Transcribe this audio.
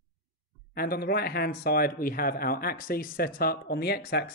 And on the right hand side, we have our axes set up. On the x-axis,